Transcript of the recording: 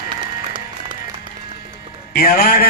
ಯಾವಾಗ?